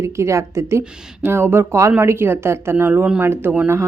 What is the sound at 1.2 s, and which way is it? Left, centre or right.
Speech, right.